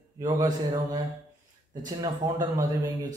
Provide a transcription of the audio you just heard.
யோகா செய்கிறவங்க இந்த சின்ன ஃபவுண்டன் மாதிரி வாங்கி.